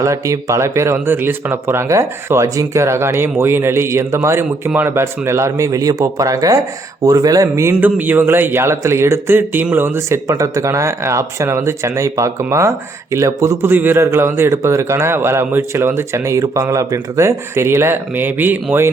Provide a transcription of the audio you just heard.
பல டீம் பல பேரை வந்து ரிலீஸ் பண்ண போகிறாங்க. ஸோ அஜிங்க்யா ரஹானே, மொயின் அலி எந்த மாதிரி முக்கியமான பேட்ஸ்மேன் எல்லாருமே வெளியே போக போகிறாங்க. ஒருவேளை மீண்டும் இவங்களை ஏலத்தில் எடுத்து டீமில் வந்து செட் பண்ணுறதுக்கான ஆப்ஷனை வந்து சென்னை பார்க்குமா, இல்லை புது புது வீரர்களை வந்து எடுப்பதற்கான முயற்சியில் வந்து சென்னை இருப்பாங்களா அப்படின்றது தெரியல. மேபி மொயின்